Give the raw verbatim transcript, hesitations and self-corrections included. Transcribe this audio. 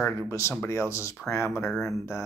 Started with somebody else's parameter and uh,